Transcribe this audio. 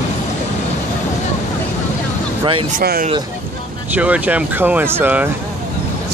Right in front of the George M. Cohan sign.